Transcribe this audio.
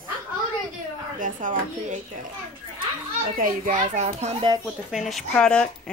That's how I create that. Okay, you guys, I'll come back with the finished product.